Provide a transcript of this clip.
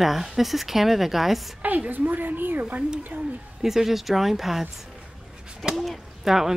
This is Canada, guys. Hey, there's more down here. Why didn't you tell me? These are just drawing pads. Dang it. That one.